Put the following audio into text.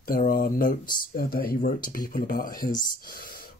There are notes that he wrote to people about his